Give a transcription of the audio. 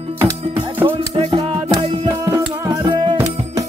এখন সে কাঁদাইয়া মারে।